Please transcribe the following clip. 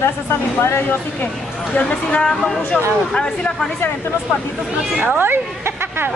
Gracias a mi Padre Dios y que Dios me siga dando mucho. A ver si la Fanny se avienta unos cuantitos próximos. ¡Ay!